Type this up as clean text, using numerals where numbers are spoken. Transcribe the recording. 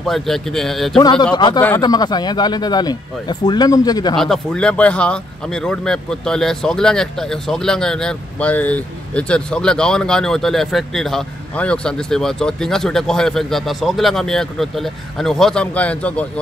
कितें. पूण आतां म्हाका सांग, हें जालें तें जालें, फुडलें तुमचें कितें? आतां फुडलें पळय आहा, आमी रोड मॅप करतले, सगल्यांक एकठांय, सगल्यांक हेचेर सगल्या गांवान गांवांनी वयतले, एफेक्टेड आहा. हांव एक सांतिस्तेवाचो थिंगा सुट्या कसो एफेक्ट जाता सगल्यांक आमी एक करतले आनी होच आमकां हेंचो.